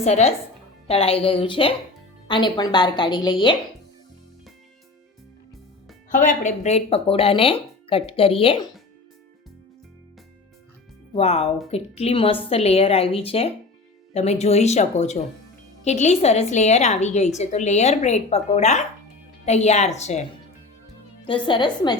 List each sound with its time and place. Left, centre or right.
0.0 s a woman's voice: left
6.1 s a woman's voice: left
11.1 s a woman's voice: left
21.2 s a woman's voice: centre